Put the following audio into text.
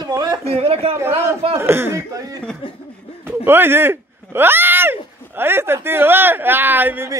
Si hubiera quedado parado, fácil. Uy, sí. ¡Ay! Ahí está el tiro, ¿eh? ¡Ay, mi.